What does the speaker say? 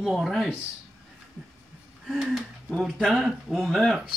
Mont-Reiss. Au temps, aux mœurs.